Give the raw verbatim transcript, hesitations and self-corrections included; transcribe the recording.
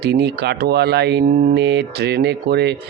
তিনি কাটোয়া লাইনে ট্রেনে করে।